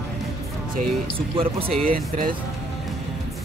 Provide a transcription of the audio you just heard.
Su cuerpo se divide en tres.